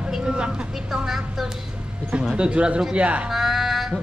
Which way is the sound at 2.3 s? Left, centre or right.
Right.